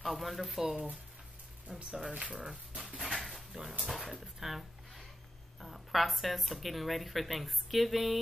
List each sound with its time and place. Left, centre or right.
0.0 s speech: centre
1.7 s speech: right
2.3 s speech: centre
3.2 s a sound: centre
3.9 s speech: centre